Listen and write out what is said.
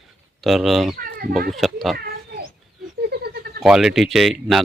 तर बघू शकता क्वालिटीचे.